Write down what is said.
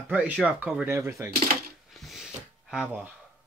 I'm pretty sure I've covered everything. Have I?